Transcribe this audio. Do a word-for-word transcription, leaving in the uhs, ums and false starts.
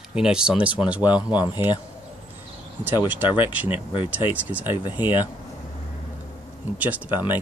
You notice on this one as well, while I'm here, you can tell which direction it rotates, because over here you can just about make